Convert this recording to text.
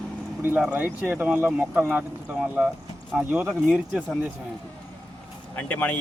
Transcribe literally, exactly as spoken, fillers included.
ఇప్పుడు ఇలా రైడ్ చేయటం వల్ల, మొక్కలు నాటించడం వల్ల ఆ యువతకు మీరిచ్చే సందేశం ఏంటి? అంటే మన.